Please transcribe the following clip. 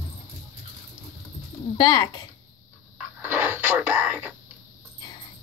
Back. We're back.